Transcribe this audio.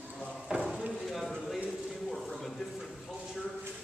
Completely unrelated to you or from a different culture.